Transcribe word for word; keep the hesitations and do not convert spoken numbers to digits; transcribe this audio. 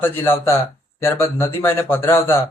માતાજી લાવતા, ત્યારબાદ નદીમાં એને પધરાવતા.